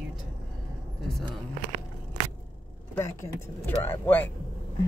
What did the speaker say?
This back into the driveway.